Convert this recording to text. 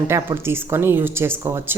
అంటే అప్పుడు తీసుకొని యూజ్ చేసుకోవచ్చు.